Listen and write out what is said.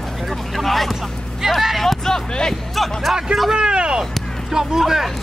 What's up, man? Knock it around! Let's go, move it!